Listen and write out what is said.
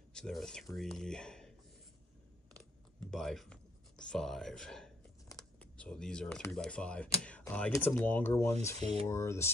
So there are 3 by 5. So these are 3 by 5. I get some longer ones for the